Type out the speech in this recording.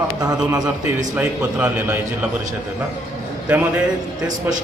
10/2023ला एक पत्र आलेलं आहे जिल्हा परिषदेला. त्यामध्ये ते स्पष्ट.